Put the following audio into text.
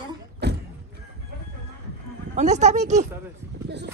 ¿Dónde está Vicky?